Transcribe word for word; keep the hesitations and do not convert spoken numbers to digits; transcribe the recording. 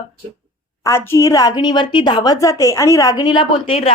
आजी रागिणीवरती धावत जाते आणि रागिणीला बोलते.